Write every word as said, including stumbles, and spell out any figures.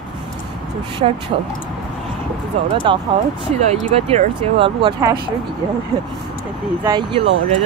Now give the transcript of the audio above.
就山城，走着导航去的一个地儿，结果落差十米，得在一楼，人家。